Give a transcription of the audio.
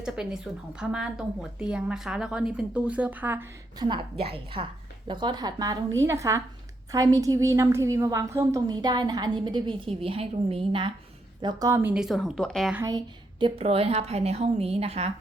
จะเป็นในส่วนของผ้าม่านตรงหัวเตียงนะคะ แล้วก็นี่เป็นตู้เสื้อผ้าขนาดใหญ่ค่ะ แล้วก็ถัดมาตรงนี้นะคะ ใครมีทีวีนำทีวีมาวางเพิ่มตรงนี้ได้นะคะ อันนี้ไม่ได้มีทีวีให้ตรงนี้นะ แล้วก็มีในส่วนของตัวแอร์ให้เรียบร้อยนะคะ ภายในห้องนี้นะคะ